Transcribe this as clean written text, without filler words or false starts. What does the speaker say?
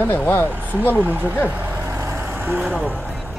उहाँ सिङ्गल हुनुहुन्छ क्या, त्यही भएर।